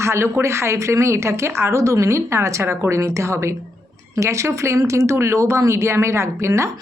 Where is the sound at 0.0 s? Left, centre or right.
Right.